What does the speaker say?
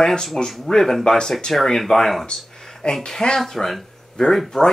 France was riven by sectarian violence, and Catherine, very